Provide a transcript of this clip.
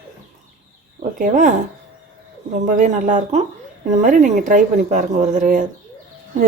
ஓகேவா? ரொம்பவே நல்லாயிருக்கும். இந்த மாதிரி நீங்கள் ட்ரை பண்ணி பாருங்கள் ஒரு தடவையாவது.